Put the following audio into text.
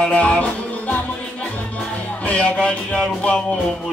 Amagulu gamulinga gamaaya. Neyagalira lubwamu.